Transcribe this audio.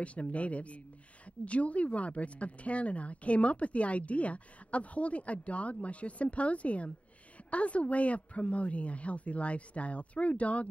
Of Natives, Julie Roberts of Tanana came up with the idea of holding a dog musher symposium as a way of promoting a healthy lifestyle through dog